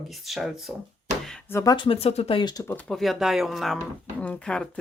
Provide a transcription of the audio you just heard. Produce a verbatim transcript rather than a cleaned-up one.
Strzelcu. Zobaczmy, co tutaj jeszcze podpowiadają nam karty.